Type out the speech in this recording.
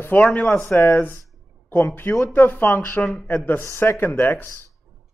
The formula says compute the function at the second x.